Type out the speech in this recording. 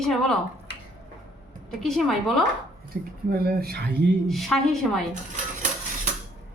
সেমাই বলো, এটা কি সেমাই বলো? এটা কি বলে? শাহি। শাহি সেমাই।